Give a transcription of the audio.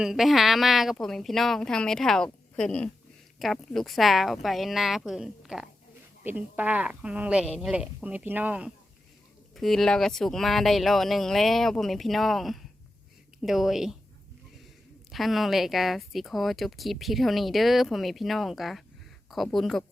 ไปหามากับผมเป็นพี่น้องทางแม่เฒ่าเพิ่นกับลูกสาวไปนาเพิ่นกะเป็นป้าของน้องแหล่นี่แหละพ่อแม่พี่น้อง พื้นเราก็สุกมาได้รอหนึ่งแล้วพ่อแม่พี่น้อง โดย ทางน้องแหล่ก็สิขอจบคลิปเพียงเท่านี้เด้อพ่อแม่พี่น้องก็ ขอบุญขอบ